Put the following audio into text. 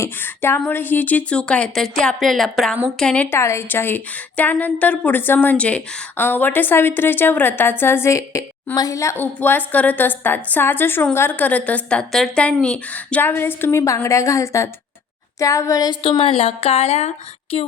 त्यामुळे ही जी चूक आहे तर ती आपल्याला प्रामुख्याने टाळायची आहे. त्यानंतर पुढचं म्हणजे वटसावित्रीच्या व्रताचा जे महिला उपवास करत असतात, साज शृंगार करत असतात, तर त्यांनी ज्यावेळेस तुम्ही बांगड्या घालतात त्यावेळेस तुम्हाला काळ्या किंवा